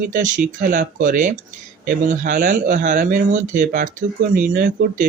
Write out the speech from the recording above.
শিক্ষা লাভ করে এবং হালাল ও হারামের মধ্যে পার্থক্য নির্ণয় করতে।